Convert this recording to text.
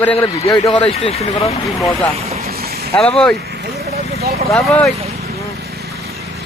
Video video করো, stand stand করো, কি মজা। হ্যাঁ বাবুই, বাবুই।